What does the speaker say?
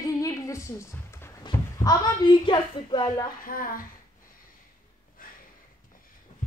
Deneyebilirsiniz. Ama büyük yastıklarla. Ha.